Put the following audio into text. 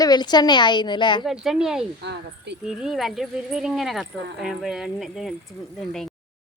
വെളിച്ചെണ്ണയായിന്ന് അല്ലേ? ഇത് വെളിച്ചെണ്ണയായി. തിരി മറ്റേ പിരിപിരിങ്ങനെ കത്തും. എണ്ണ ഇതുണ്ടെങ്കിൽ.